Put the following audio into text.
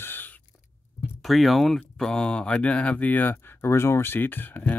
Pre-owned. I didn't have the original receipt.